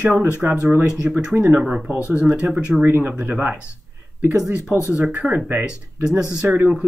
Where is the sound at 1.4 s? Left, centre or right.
Right.